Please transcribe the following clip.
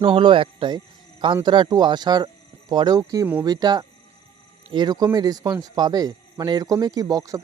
হলো একটাই, কান্তারা 2 আসার পরেও কি মুভিটা এরকমই রেসপন্স পাবে? মানে এরকমই কি বক্স